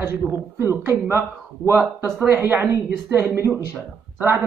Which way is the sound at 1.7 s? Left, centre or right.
Right.